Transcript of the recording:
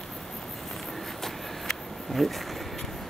はい。